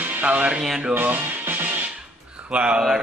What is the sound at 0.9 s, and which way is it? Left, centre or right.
Music, right.